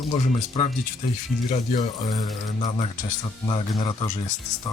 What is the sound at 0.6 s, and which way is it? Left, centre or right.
Speech, centre.